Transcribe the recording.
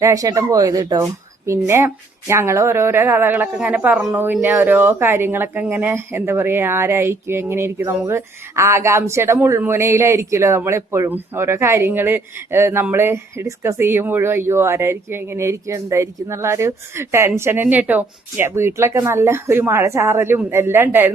രാജേട്ടൻ പോയത് കേട്ടോ. പിന്നെ ഞങ്ങൾ ഓരോരോ കഥകളൊക്കെ ഇങ്ങനെ പറഞ്ഞു. പിന്നെ ഓരോ കാര്യങ്ങളൊക്കെ ഇങ്ങനെ എന്താ പറയുക, ആരായിരിക്കും എങ്ങനെയായിരിക്കും, നമുക്ക് ആകാംക്ഷയുടെ മുൾമുനയിലായിരിക്കുമല്ലോ നമ്മളെപ്പോഴും ഓരോ കാര്യങ്ങൾ നമ്മൾ ഡിസ്കസ് ചെയ്യുമ്പോഴും അയ്യോ ആരായിരിക്കും എങ്ങനെയായിരിക്കും എന്തായിരിക്കും എന്നുള്ള ഒരു ടെൻഷൻ തന്നെ കേട്ടോ. വീട്ടിലൊക്കെ നല്ല ഒരു മഴ ചാറലും എല്ലാം ഉണ്ടായിരുന്നു.